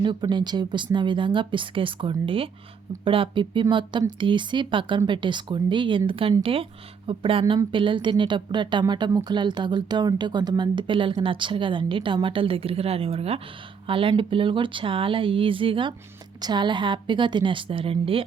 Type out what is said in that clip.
ఇప్పుడు నేను చూపిస్తున్న విధంగా పిసికేసుకోండి. ఇప్పుడు ఆ పిప్పి మొత్తం తీసి పక్కన పెట్టేసుకోండి. ఎందుకంటే ఇప్పుడు అన్నం పిల్లలు తినేటప్పుడు ఆ టమాటా ముక్కలు తగులుతూ ఉంటే కొంతమంది పిల్లలకి నచ్చరు కదండి, టమాటాలు దగ్గరికి రానివ్వరుగా. అలాంటి పిల్లలు కూడా చాలా ఈజీగా చాలా హ్యాపీగా తినేస్తారండి.